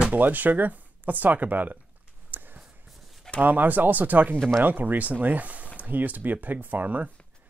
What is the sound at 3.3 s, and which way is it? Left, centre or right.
Speech, right.